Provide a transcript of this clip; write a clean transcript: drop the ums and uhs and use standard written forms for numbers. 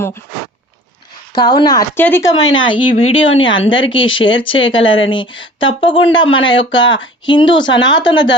కావున అత్యధికమైన ఈ వీడియోని అందరికీ షేర్ చేయగలరని, తప్పకుండా మన యొక్క హిందూ సనాతన.